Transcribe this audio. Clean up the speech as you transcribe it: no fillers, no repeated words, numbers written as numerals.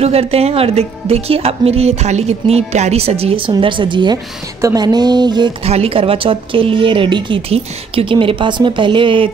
शुरू करते हैं। और देखिए आप मेरी ये थाली कितनी प्यारी सजी है, सुंदर सजी है। तो मैंने ये थाली करवा चौथ के लिए रेडी की थी, क्योंकि मेरे पास में पहले